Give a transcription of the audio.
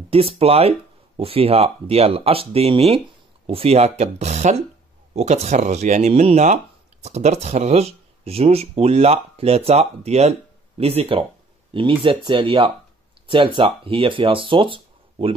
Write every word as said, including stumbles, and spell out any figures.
Display وفيها ديال HDMI، وفيها كتدخل وكتخرج، يعني منها تقدر تخرج جوج ولا ثلاثة ديال les écrans. الميزة التالية الثالثة هي فيها الصوت.